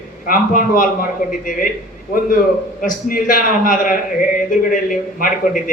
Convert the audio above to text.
Compound wall ಮಾಡಿಕೊಂಡಿದ್ದೇವೆ. ಒಂದು bus ನಿಲ್ದಾಣವನ್ನು ಅದರ ಎದುರುಗಡೆಯಲ್ಲಿ ಮಾಡಿಕೊಂಡಿದ್ದೇವೆ.